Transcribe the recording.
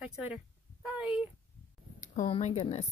Talk to you later. Bye. Oh my goodness.